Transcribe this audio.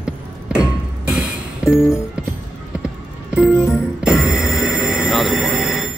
Another one.